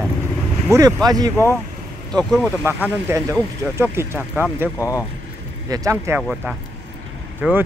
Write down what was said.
물에 빠지고 또 그런 것도 막 하는데 이제 조끼 짝 가면 되고, 이제 짱대하고 딱 저.